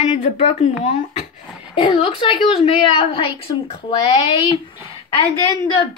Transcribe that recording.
And it's a broken wall. It looks like it was made out of like some clay. And then the